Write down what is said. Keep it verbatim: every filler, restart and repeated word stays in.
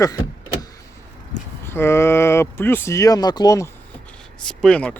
Е, плюс є наклон спинок.